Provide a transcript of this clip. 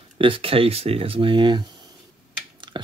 This case is, man.